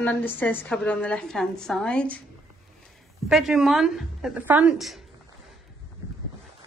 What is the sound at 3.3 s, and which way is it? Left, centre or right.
A woman's voice, centre.